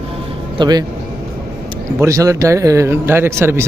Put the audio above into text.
তবে বরিশালের direct service.